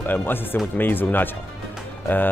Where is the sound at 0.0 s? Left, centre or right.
Left.